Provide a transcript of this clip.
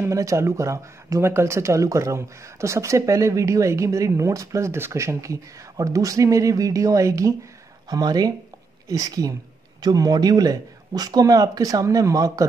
मैंने चालू करा, जो मैं कल से चालू कर रहा हूँ, तो सबसे पहले वीडियो आएगी मेरी notes plus discussion की, और दूसरी मेरी वीडियो आएगी हमारे इसकी जो मॉड्यूल है उसको मैं आपके सामने मार्क करूँ।